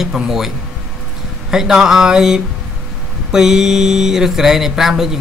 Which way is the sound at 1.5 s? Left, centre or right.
Centre.